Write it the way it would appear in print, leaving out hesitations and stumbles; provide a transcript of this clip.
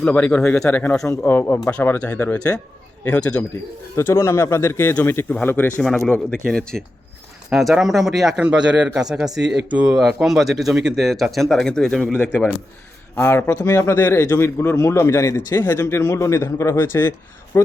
বাড়িঘর হয়ে গেছে, আর এখানে অসংখ্য বাসা বাড়ির চাহিদা রয়েছে। এই হচ্ছে জমিটি। তো চলুন আমি আপনাদেরকে জমিটি একটু ভালো করে সীমানাগুলো দেখিয়ে নিচ্ছি। যারা মোটামুটি আকরান বাজারের কাছাকাছি একটু কম বাজেটে জমি কিনতে চাচ্ছেন তারা কিন্তু এই জমিগুলো দেখতে পারেন। আর প্রথমেই আপনাদের এই জমিগুলোর মূল্য আমি জানিয়ে দিচ্ছি। এই জমিটির মূল্য নির্ধারণ করা হয়েছে।